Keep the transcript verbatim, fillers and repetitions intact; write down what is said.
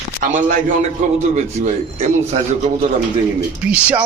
আমার লাইফে অনেক কবুতর বেচছি ভাই, এমন সাইজের কবুতর আমি দেখিনি। বিশাল।